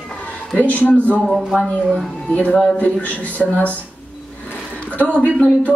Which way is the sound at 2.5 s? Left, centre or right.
Centre.